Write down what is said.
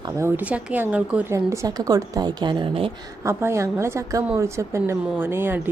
അപ്പോൾ ഒരു ചക്ക ഞങ്ങൾക്ക്, ഒരു 2 ചക്ക കൊടുത്തയക്കാനാണേ. അപ്പോൾ ഞങ്ങളെ ചക്ക മുറിച്ചപ്പോൾ എന്റെ മോനെ.